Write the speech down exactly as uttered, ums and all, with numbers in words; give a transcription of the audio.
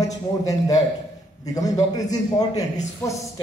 Much more than that. Becoming doctor is important. It's first step.